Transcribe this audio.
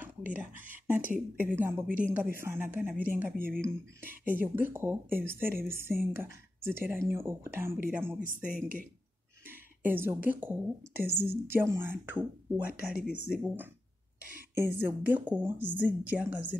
Wulira nanti ebigambo biringa bifaanagana, biringa bye bimu. Eyo gecko ebiseera ebisinga zitera nnyo okutambulira mu bisenge. Ezo gecko tezijja wantu watali bizibu. Ezo gecko zijja nga.